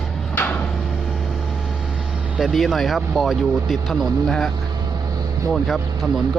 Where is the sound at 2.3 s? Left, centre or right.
Centre.